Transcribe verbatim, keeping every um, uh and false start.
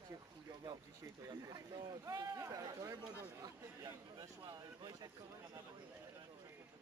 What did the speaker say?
Chujowa dzisiaj to ja pierdolę. No, wczoraj było dobrze. Jakby weszła nawet.